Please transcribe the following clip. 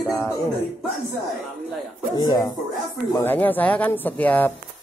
Nah, ini. Iya. Makanya saya kan setiap